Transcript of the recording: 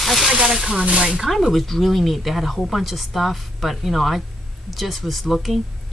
That's what I got at Conway. And Conway was really neat. They had a whole bunch of stuff, but you know, I just was looking.